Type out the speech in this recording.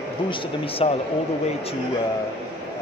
Boost the missile all the way to